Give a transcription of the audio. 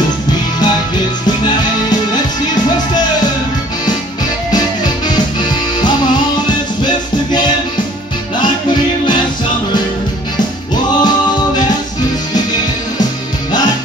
Just be like it's tonight. Let's see it twisted. Come on, let's twist again, like we did last summer. Oh, let's twist again, like.